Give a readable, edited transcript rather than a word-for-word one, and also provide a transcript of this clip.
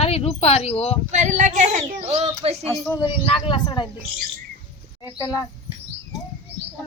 મારી રૂપારી હો. રૂપારી લાગે હે ને? ઓ પછી સુંદરી નાગલા ચડાવી દે. એ પેલા.